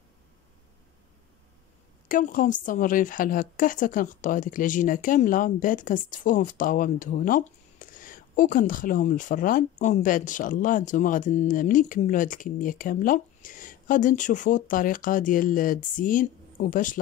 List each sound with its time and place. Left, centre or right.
2.0 s a woman's voice: left